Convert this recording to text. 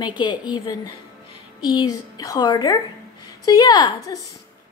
Make it even harder. So yeah, just.